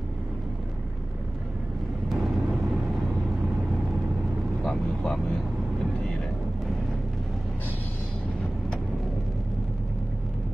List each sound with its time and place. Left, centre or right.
2.1 s vehicle: centre
4.6 s speech: centre